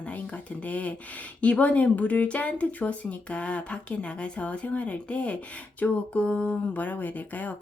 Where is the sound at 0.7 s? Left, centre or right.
Left.